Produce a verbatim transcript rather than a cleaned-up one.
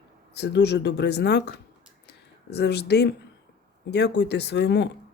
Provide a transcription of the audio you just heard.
Це дуже добрий знак. Завжди дякуйте своєму.